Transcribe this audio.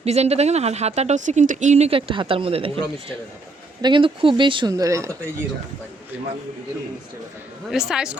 ডিজাইনটা দেখেন, আর হাতাটা হচ্ছে কিন্তু ইউনিক একটা হাতার মধ্যে দেখেন। স্টাইলের হাতা। এটা কিন্তু খুব বেশ সুন্দর। এই হাতাটা এই যে এরকম থাকবে, এই মালগুলি এরকম স্টাইলে থাকবে। এটা সাইজ।